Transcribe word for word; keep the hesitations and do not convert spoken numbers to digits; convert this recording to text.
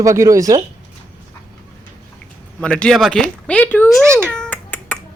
পাখি রয়েছে, মানে টিয়া পাখি। মিঠু।